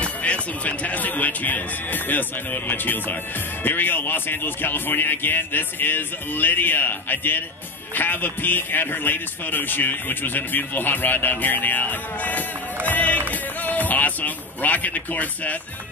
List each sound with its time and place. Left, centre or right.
0.0 s music: left
3.6 s speech: left
7.9 s music: left